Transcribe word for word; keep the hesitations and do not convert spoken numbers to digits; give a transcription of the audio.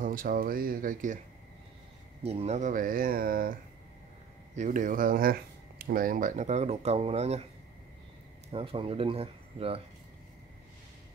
Hơn so với cây kia, nhìn nó có vẻ yếu điệu hơn ha. Cái này em bạn nó có cái độ cong của nó nha. Đó, phần vô đinh ha. Rồi.